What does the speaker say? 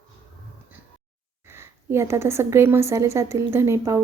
यात आता सगळे मसाले जातील, धने पावडर.